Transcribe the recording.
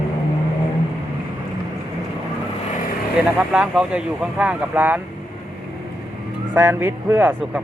โอเคนะครับ ร้านเขาจะอยู่ข้างๆกับร้าน แซนด์วิชเพื่อสุข